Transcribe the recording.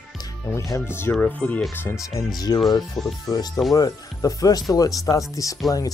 And we have 0 for the Xsense and 0 for the first alert. The first alert starts displaying its